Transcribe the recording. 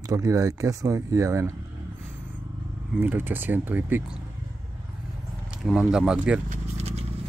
2 libras de queso y avena. 1800 y pico. Lo manda Magdiel.